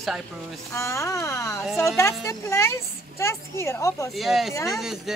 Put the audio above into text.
Cyprus. Ah, so that's the place just here, opposite. yeah? Yes, This is the